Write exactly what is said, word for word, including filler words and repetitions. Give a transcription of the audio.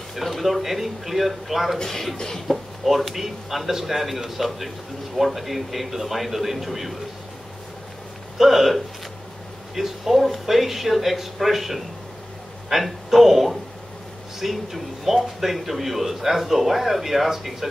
You know, without any clear clarity or deep understanding of the subject. This is what again came to the mind of the interviewers. Third, his whole facial expression and tone seemed to mock the interviewers, as though, why are we asking such